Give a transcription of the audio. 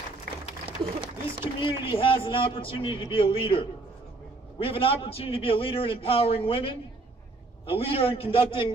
This community has an opportunity to be a leader. We have an opportunity to be a leader in empowering women, a leader in conducting